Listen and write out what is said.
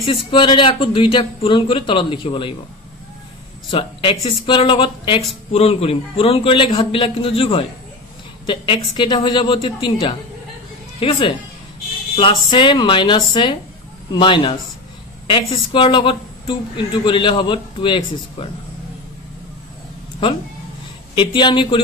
স্কোৱাৰেৰে আকৌ দুইটাক পূৰণ কৰি তলত লিখিব লাগিব। চোৱা, এক্স স্কোৱাৰৰ লগত এক্স পূৰণ কৰিম, পূৰণ কৰিলে ঘাতবিলাক কিন্তু যোগ হয়। তে এক্স কেইটা হৈ যাব এতিয়া? তিনিটা, ঠিক আছে। প্লাছে মাইনাছে মাইনাছ, এক্স স্কোৱাৰৰ লগত টু ইণ্টু কৰিলে হ'ব two x square হ'ল। এতিয়া আমি কৰিব।